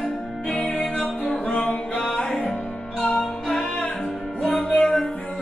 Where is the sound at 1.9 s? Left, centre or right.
Centre.